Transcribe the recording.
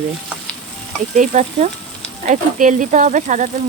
দেখতেই পাচ্ছ। আর একটু তেল দিতে হবে, সাদা তেল।